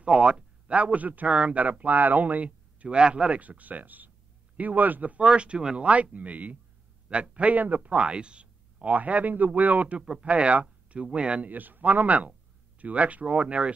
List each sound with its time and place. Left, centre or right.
0.0 s a man's voice: right
5.2 s a man's voice: right
6.1 s a man's voice: right
11.5 s a man's voice: right